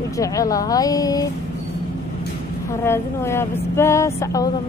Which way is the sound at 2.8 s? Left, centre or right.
Centre.